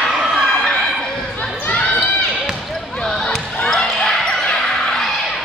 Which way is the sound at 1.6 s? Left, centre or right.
Left.